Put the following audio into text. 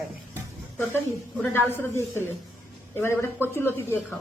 তরকারি ওটা ডাল সেটা দিয়ে খেলে, এবারে কচুরলতি দিয়ে খাও।